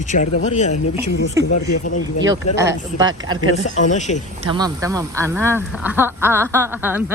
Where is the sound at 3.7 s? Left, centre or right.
Centre.